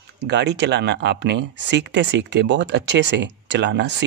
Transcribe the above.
गाड़ी चलाना आपने सीखते सीखते बहुत अच्छे से चलाना सीख।